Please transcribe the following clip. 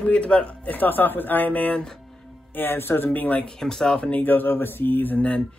Movie is about, it starts off with Iron Man and shows him being like himself, and then he goes overseas, and then